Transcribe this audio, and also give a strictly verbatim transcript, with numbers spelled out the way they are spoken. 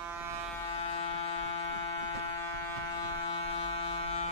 (no speech)